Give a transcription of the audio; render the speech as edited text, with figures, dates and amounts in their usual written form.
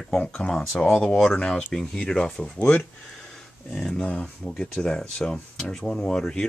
Won't come on. So all the water now is being heated off of wood, and we'll get to that. So there's one water heater.